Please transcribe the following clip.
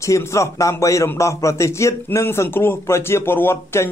ឈាមស្រស់ដើម្បីរំដោះប្រទេសជាតិនិងសង្គ្រោះប្រជាពលរដ្ឋចេញ។